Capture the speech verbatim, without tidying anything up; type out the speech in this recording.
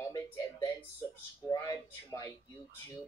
Comment and then subscribe to my YouTube.